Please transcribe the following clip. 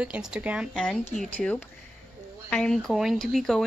Instagram, and YouTube. I'm going to be going.